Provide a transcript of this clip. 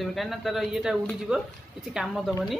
କାହିଁକିନା ତାର ଇଏଟା ଉଡ଼ିଯିବ, କିଛି କାମ ଦେବନି।